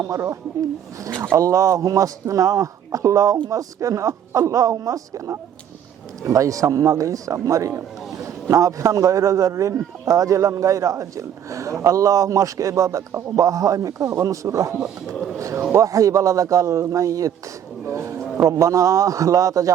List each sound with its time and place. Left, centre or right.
0.0 s a man's voice: right